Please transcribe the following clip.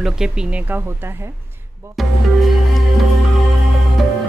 लोग के पीने का होता है।